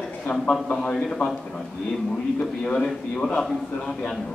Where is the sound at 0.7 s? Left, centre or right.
Centre.